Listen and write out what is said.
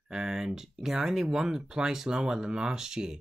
And, you know, only one place lower than last year.